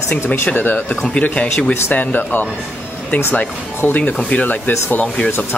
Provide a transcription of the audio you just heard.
To make sure that the computer can actually withstand things like holding the computer like this for long periods of time.